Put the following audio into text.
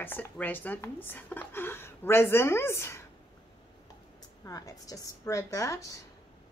Resins. All right, let's just spread that.